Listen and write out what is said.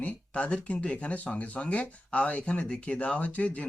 তাদের কিন্তু এখানে সঙ্গে সঙ্গে এখানে দেখিয়ে দেওয়া হচ্ছে যে।